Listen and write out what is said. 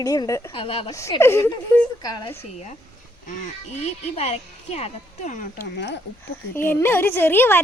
ഇനിയുണ്ട്. അതൊക്കെ കളർ ചെയ്യുക. ഈ വരയ്ക്ക് അകത്ത് വേണം കേട്ടോ നമ്മൾ ഉപ്പൊക്കെ ഇട്ട്. എന്നെ ഒരു ചെറിയ.